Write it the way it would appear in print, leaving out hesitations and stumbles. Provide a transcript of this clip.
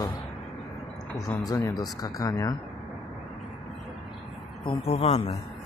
Urządzenie do skakania pompowane.